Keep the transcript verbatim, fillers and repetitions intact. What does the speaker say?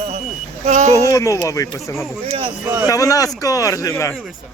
Кого нова виписана? Та вона оскаржена.